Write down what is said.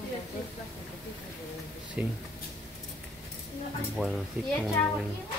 Sí. Bueno, así como lo ven.